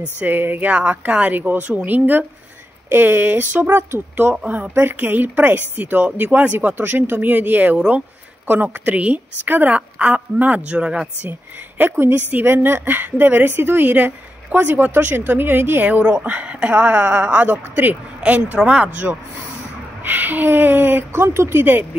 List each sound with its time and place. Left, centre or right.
0.2 s a woman's voice: right
11.8 s a woman's voice: right